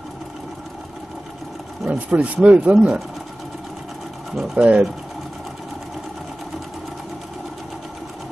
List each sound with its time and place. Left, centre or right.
1.9 s speech: centre
4.6 s speech: centre